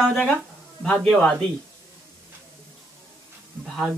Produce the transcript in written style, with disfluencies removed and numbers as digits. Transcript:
हो जाएगा? भाग्यवादी।